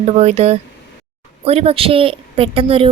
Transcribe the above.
കൊണ്ടുപോയത്? ഒരു പക്ഷേ പെട്ടെന്നൊരു.